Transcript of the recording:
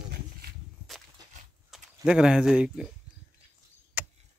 देख रहे हैं जी।